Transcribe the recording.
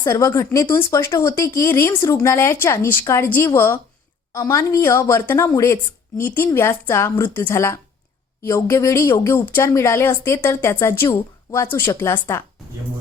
सर्व घटनेतून स्पष्ट होते की रिम्स रुग्णालयाच्या निष्काळजी व अमानवीय वर्तनामुळेच नितीन व्यासचा मृत्यू झाला. योग्य वेळी योग्य उपचार मिळाले असते तर त्याचा जीव वाचू शकला असता.